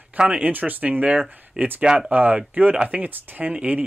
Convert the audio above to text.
Kind of interesting there. It's got a good, I think it's 1080